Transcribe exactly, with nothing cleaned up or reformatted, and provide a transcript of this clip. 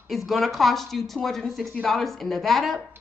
It's gonna cost you two hundred sixty dollars in Nevada.